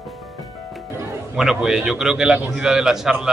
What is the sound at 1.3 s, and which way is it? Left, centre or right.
A man's voice, centre.